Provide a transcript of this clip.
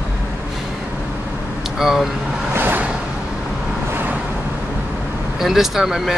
And this time I